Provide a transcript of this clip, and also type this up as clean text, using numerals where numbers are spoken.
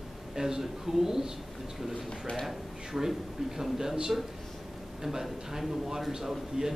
As it cools, it's going to contract, shrink, become denser, and by the time the water's out at the edge